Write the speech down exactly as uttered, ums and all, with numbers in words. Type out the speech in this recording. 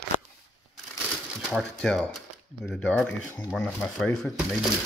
It's hard to tell, but the dark is one of my favorites. Maybe.